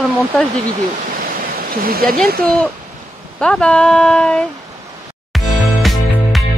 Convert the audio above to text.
Le montage des vidéos. Je vous dis à bientôt. Bye bye.